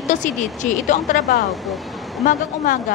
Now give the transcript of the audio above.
Ito si Ditchy, ito ang trabaho ko. Umagang-umaga,